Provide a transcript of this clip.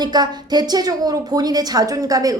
그러니까 대체적으로 본인의 자존감에.